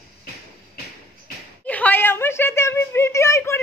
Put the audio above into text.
হয় আমার সাথে, আমি ভিডিওই করি।